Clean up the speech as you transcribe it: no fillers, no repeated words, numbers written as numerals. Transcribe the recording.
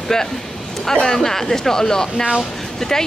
But other than that, there's not a lot. Now, the day